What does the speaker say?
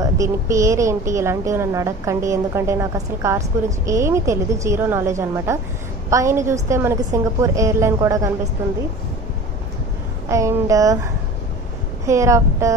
దీని పేరేంటి ఇలాంటివి నన్ను అడగకండి, ఎందుకంటే నాకు అసలు కార్స్ గురించి ఏమీ తెలీదు, జీరో నాలెడ్జ్ అనమాట. పైన చూస్తే మనకి సింగపూర్ ఎయిర్లైన్ కూడా కనిపిస్తుంది. And here after.